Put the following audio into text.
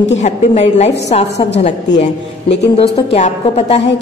इनकी happy married life साफ साफ झलकती है। लेकिन दोस्तों, क्या आपको पता है?